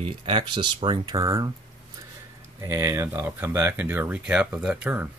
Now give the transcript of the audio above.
Axis spring turn, and I'll come back and do a recap of that turn.